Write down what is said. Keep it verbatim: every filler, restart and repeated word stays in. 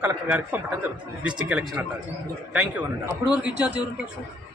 Collector గారికి పంపడం జరుగుతుంది, District Election Authority. Thank you అన్నారు. అప్పటి వరకు ఇన్ఛార్జ్ ఎవరు ఉంటారు సార్?